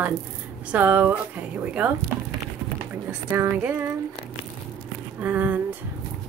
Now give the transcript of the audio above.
So, okay, here we go. Bring this down again. And